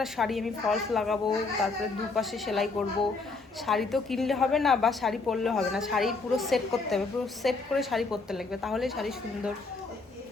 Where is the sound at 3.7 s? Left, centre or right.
Centre.